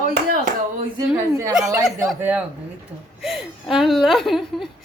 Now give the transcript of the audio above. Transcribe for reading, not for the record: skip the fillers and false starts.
ওই যে কাছে হালাই দাও, হ্যাঁ, তো। আল্লাহ।